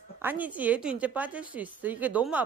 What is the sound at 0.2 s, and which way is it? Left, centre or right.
Speech, centre.